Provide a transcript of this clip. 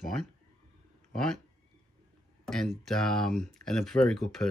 Mine, right? And a very good person.